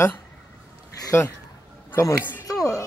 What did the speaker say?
¿Ah? ¿Cómo es? Todo.